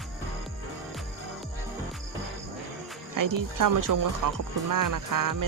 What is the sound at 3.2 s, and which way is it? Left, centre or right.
Speech, right.